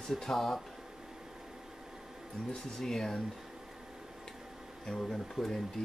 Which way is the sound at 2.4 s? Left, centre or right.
Centre.